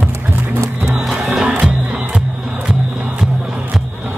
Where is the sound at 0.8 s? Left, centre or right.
Centre.